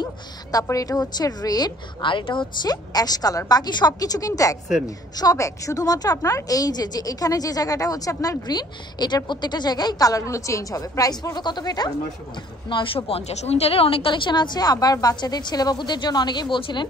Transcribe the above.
তারপরে এটা হচ্ছে রেড, আর এটা হচ্ছে অ্যাশ কালার। বাকি সবকিছু কিন্তু এক, সব এক, শুধুমাত্র আপনার এই যে এখানে যে জায়গাটা হচ্ছে আপনার গ্রিন, এটার প্রত্যেকটা জায়গায় কালারগুলো চেঞ্জ হবে। প্রাইস পড়বে কত এটা? 950। উইন্টারের অনেক কালেকশন আছে, আবার বাচ্চাদের ছেলেবাবুদের জন্য অনেকেই বলছিলেন।